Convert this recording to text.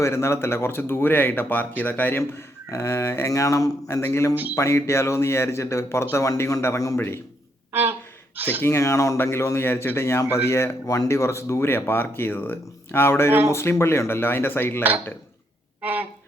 വരുന്നിടത്തല്ല, കുറച്ച് ദൂരെ ആയിട്ടാണ് പാർക്ക് ചെയ്ത. കാര്യം എങ്ങാണം എന്തെങ്കിലും പണി കിട്ടിയാലോ എന്ന് വിചാരിച്ചിട്ട് പുറത്തെ വണ്ടിയും കൊണ്ട് ഇറങ്ങുമ്പോഴേ ചെക്കിങ് എങ്ങാണോ ഉണ്ടെങ്കിലോ എന്ന് വിചാരിച്ചിട്ട് ഞാൻ പതിയെ വണ്ടി കുറച്ച് ദൂരെയാണ് പാർക്ക് ചെയ്തത്. അവിടെ ഒരു മുസ്ലിം പള്ളിയുണ്ടല്ലോ, അതിന്റെ സൈഡിലായിട്ട്.